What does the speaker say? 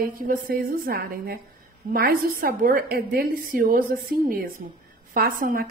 Aí que vocês usarem, né? Mas o sabor é delicioso assim mesmo. Façam na